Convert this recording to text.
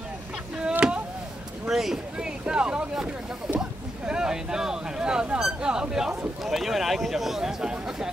2, 3. 3, go. We can all get up here and jump at once. I mean, that's kind of No, go. That'll be awesome. But you and I could jump at the same time. Okay.